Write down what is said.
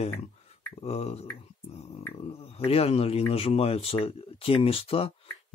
Реально ли нажимаются те места,